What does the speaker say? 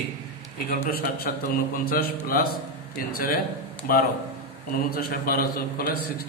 Equal to 7 7 49 plus 3 4 12, 49 আর 12 যোগ করলে।